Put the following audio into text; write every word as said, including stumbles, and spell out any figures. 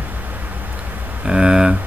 À,